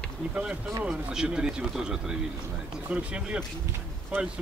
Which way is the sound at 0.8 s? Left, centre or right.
Centre.